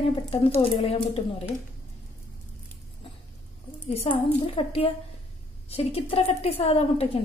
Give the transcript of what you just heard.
പെട്ടെന്ന് തോല് കളയാൻ പറ്റുമെന്ന് പറയും. ഈ സാധനം എന്തൊരു കട്ടിയാ, ശരിക്കും ഇത്ര കട്ടി സാധാ മുട്ടയ്ക്ക്.